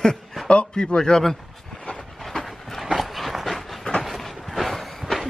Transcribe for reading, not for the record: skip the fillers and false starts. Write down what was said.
Oh, people are coming.